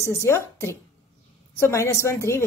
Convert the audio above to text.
This is your 3. So minus 1, 3.